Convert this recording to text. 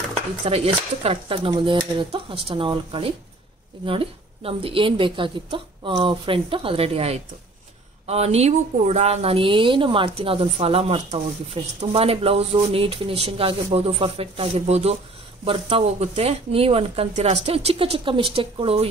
ಈ ಥರ ಎಷ್ಟು ಕರೆಕ್ಟಾಗಿ ನಮ್ಮ ನೇರ ಇರುತ್ತೋ ಅಷ್ಟನ್ನು ಹೊಲ್ಕೊಳ್ಳಿ. ಈಗ ನೋಡಿ, ನಮ್ಮದು ಏನು ಬೇಕಾಗಿತ್ತೋ ಫ್ರಂಟು ಅದು ರೆಡಿ ಆಯಿತು. ನೀವು ಕೂಡ ನಾನು ಏನು ಮಾಡ್ತೀನೋ ಅದನ್ನು ಫಾಲೋ ಮಾಡ್ತಾ ಹೋಗಿ ಫ್ರೆಂಡ್ಸ್. ತುಂಬಾ blouse neat finishing ಆಗಿರ್ಬೋದು, ಪರ್ಫೆಕ್ಟ್ ಆಗಿರ್ಬೋದು, ಬರ್ತಾ ಹೋಗುತ್ತೆ. ನೀವು ಅನ್ಕೊಂತೀರ ಅಷ್ಟೇ, ಚಿಕ್ಕ ಚಿಕ್ಕ ಮಿಸ್ಟೇಕ್ಗಳು.